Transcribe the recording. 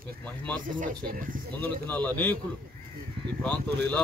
మీకు మహిమార్థంగా చేయమని ముందున్న దినాల్లో అనేకులు ఈ ప్రాంతంలో ఇలా.